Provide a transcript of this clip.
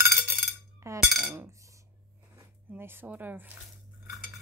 add things, and they sort of